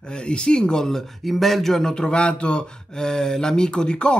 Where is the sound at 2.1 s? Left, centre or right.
Left.